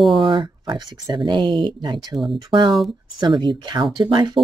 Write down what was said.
5, 6, 7, 8, 9, 10, 11, 12. Some of you counted by 4.